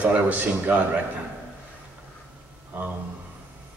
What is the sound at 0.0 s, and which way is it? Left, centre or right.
A man's voice, right.